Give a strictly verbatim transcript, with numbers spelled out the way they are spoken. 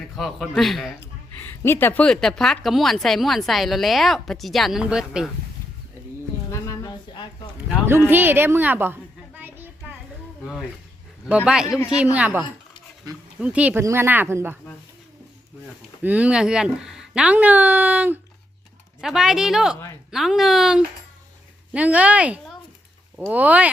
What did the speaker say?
ข้อคนมันแพ้ มีแต่พืชแต่พักก็ม่วนใส่ม่วนใส่แล้วแล้วปัจจุบันนั้นเบิดติ มามามา ลุงที่ได้เมื่อบ่ สบายดีป่าลุง เฮ้ย บ่ใบลุงที่เมื่อบ่ลุงที่เพิ่นเมื่อหน้าเพิ่นบ่ เมื่อผม อืมเมื่อเฮือน น้องหนึ่งสบายดีลูก น้องหนึ่งหนึ่งเอ้ยโอ้ย